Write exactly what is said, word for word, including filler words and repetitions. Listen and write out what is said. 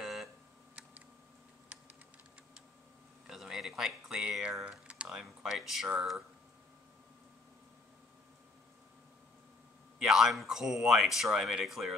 Because I made it quite clear. I'm quite sure. Yeah, I'm quite sure I made it clear.